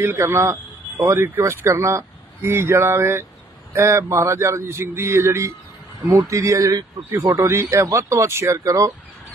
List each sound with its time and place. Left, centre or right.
0.0 s speech: right
7.3 s speech: right